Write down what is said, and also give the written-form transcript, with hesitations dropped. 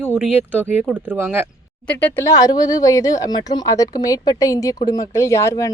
உரிய தொகையை கொடுத்துருவாங்க. திட்டத்தில் 60 வயது மற்றும் அதற்கு மேற்பட்ட இந்திய குடிமக்கள் யார்.